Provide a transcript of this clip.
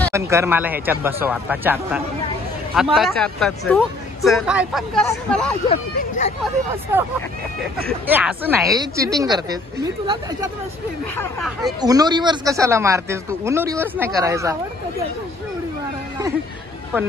पण कर, मला ह्याच्यात बसव आताच्या आता, आत्ताच्या आत्ताच. तू काय पण कर आणि मला जम्पिंग जॅक मध्ये बसव. ए, असं नाही, चिटिंग करतेस. मी तुला त्याच्यात बसवीन. उनो रिव्हर्स कशाला मारतेस तू? उनो रिव्हर्स नाही करायचा. आवडतं त्याच्याशी उडी मारायला. पण.